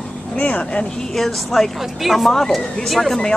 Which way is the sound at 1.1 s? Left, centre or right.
Centre.